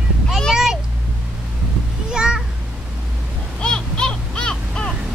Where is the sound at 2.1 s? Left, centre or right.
Centre.